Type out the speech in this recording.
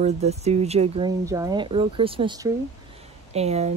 The Thuja Green Giant real Christmas tree, and